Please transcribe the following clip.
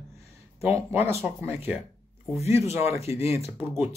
Então, olha só como é que é. O vírus, a hora que ele entra por gotícula,